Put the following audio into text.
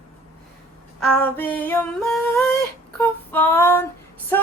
I'll be your microphone.